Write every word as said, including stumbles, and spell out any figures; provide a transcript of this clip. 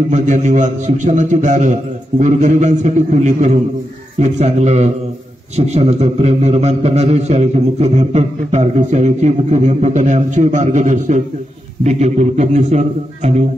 ज्यांनी शिक्षणाची दारं गोरगरिबांसाठी खुली करून एक चांगलं शिक्षणाचं प्रेम निर्माण करणारे शाळेचे मुख्याध्यापक, पारडी शाळेचे मुख्याध्यापक आणि आमचे मार्गदर्शक डी के कुलकर्णी सर आणि.